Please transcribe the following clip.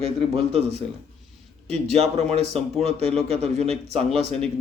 काहीतरी भलतंच असेल की ज्याप्रमाणे संपूर्ण त्रैलोक्यात अर्जुन एक चांगला सैनिक.